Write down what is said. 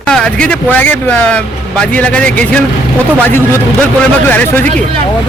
আজকে যে প্রয়াগে বাজি এলাকায় যে গেছিলেন, কত বাজি উদ্ধার করলেন বা কেউ অ্যারেস্ট হয়েছে কি?